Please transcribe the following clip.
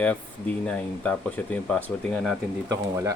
FD9. Tapos ito yung password. Tingnan natin dito kung wala.